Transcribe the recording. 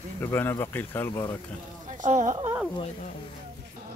دابا أنا باقي لك البركة. البيض.